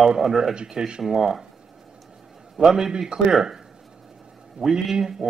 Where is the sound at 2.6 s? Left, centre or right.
Centre.